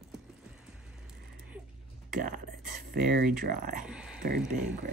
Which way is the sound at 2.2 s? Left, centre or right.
Right.